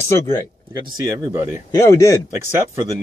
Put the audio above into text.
So great. You got to see everybody. Yeah, we did. Except for the